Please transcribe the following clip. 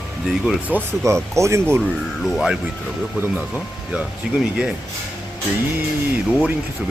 이제 이걸 소스가 꺼진 걸로 알고 있더라고요. 고장나서. 야, 지금 이게 이제 이 lowering kit을.